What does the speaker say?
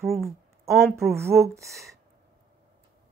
Unprovoked.